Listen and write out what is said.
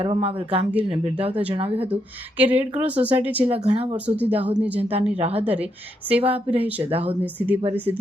કરવામાં આવેલ કામગીરીને બિરદાવતા જણાવ્યું હતું કે Red Cross society છેલ્લા ઘણા વર્ષોથી દાહોદની જનતાની રાહત દરે સેવા આપી રહી છે. દાહોદની સ્થિતિ પરિસ્થિતિ.